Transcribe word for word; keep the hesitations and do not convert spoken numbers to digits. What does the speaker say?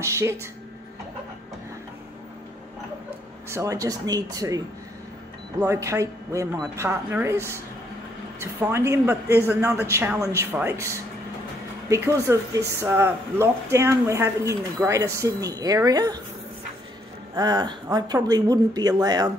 Shit. So I just need to locate where my partner is to find him. But there's another challenge, folks. Because of this uh, lockdown we're having in the Greater Sydney area, uh, I probably wouldn't be allowed.